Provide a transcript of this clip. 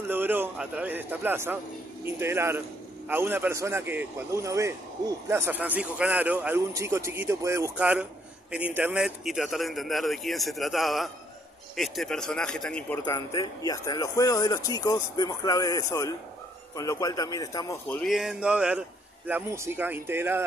Logró, a través de esta plaza, integrar a una persona que cuando uno ve Plaza Francisco Canaro, algún chico chiquito puede buscar en internet y tratar de entender de quién se trataba este personaje tan importante. Y hasta en los juegos de los chicos vemos clave de sol, con lo cual también estamos volviendo a ver la música integrada.